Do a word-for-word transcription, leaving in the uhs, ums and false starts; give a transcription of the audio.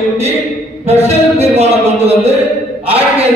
Special தீர்மானம் கொண்டு வந்து ஆர்டினன்ஸ்.